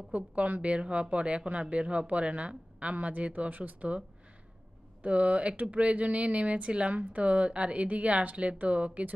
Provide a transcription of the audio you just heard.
খুব কম বের হওয়া পড়ে, এখন আর বের হওয়া পড়ে না, আম্মা যেহেতু অসুস্থ। তো একটু প্রয়োজনে নেমেছিলাম। তো আর এদিকে আসলে তো কিছু।